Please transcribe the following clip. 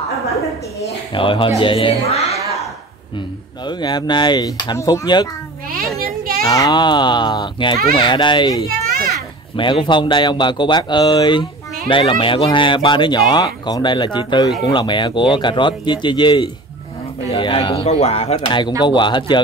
Rồi thôi về nha. Ừ. Nữ ngày hôm nay hạnh phúc nhất. Đó, ngày của mẹ đây. Mẹ của Phong đây ông bà cô bác ơi. Đây là mẹ của hai ba đứa nhỏ, còn đây là chị Tư cũng là mẹ của Cà Rốt với chị Di. Bây giờ ai cũng có quà hết rồi. Ai cũng có quà hết trơn.